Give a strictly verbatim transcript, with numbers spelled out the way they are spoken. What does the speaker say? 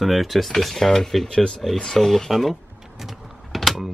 Notice this caravan features a solar panel on